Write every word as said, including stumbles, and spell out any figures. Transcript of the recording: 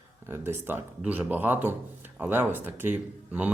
Десь так, дуже багато. Але ось такий момент.